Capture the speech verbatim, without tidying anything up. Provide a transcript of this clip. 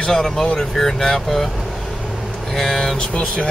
Automotive here in Napa, and supposed to